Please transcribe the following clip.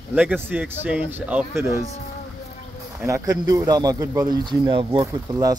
Legacy Exchange Outfitters. And I couldn't do it without my good brother Eugene that I've worked with for the last